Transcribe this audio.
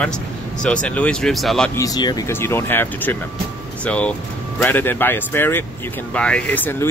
So St. Louis ribs are a lot easier because you don't have to trim them. So rather than buy a spare rib, you can buy a St. Louis.